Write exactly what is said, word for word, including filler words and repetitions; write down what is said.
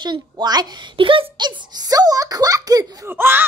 Why? Because it's so a kraken! Ah!